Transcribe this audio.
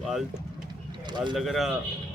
వాళ్ళ దగ్గర.